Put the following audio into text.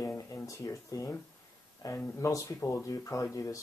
Into your theme, and most people will probably do this.